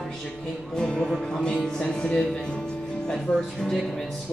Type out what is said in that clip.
Leadership capable of overcoming sensitive and adverse predicaments.